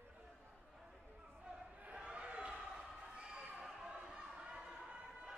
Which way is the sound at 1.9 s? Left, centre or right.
Right.